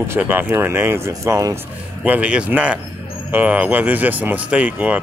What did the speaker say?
About hearing names and songs, whether it's not, whether it's just a mistake or a